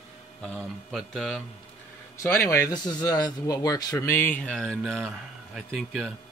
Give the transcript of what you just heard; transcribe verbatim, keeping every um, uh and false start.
Um, but um, so anyway, this is uh, what works for me, and uh, I think uh,